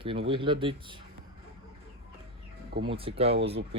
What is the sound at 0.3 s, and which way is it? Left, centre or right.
Speech, centre.